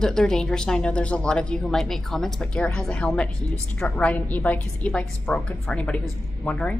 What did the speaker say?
They're dangerous, and I know there's a lot of you who might make comments, but Garrett has a helmet. He used to ride an e-bike. His e-bike's broken, for anybody who's wondering.